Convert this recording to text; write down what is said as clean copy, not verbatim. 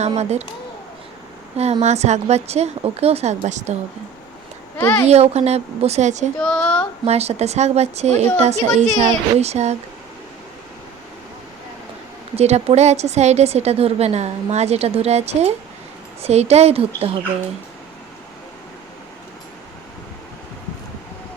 আমাদের। হ্যাঁ, মা শাক বাছছে, ওকেও শাক বাছতে হবে। তো গিয়ে ওখানে বসে আছে, মায়ের সাথে শাক বাছছে, এটা এই শাক ওই শাক, যেটা পড়ে আছে সাইডে সেটা ধরবে না, মা যেটা ধরে আছে সেইটাই ধরতে হবে।